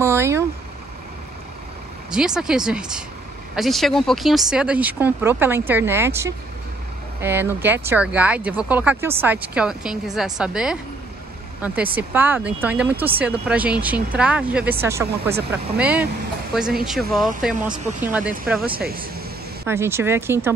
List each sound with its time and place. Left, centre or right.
0.0 s vehicle: centre
2.0 s speech: centre
18.8 s speech: right
19.6 s speech: centre